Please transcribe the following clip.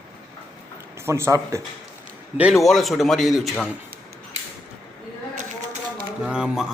Tiffin சாப்பிட்டு daily ஓலை சுவடு மாதிரி எழுதி வச்சுருக்காங்க. ஆமாம்.